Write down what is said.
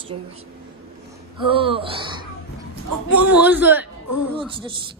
Oh. What was that? Oh, it's just.